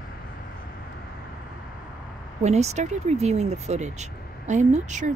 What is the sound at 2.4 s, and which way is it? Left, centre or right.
Speech, right.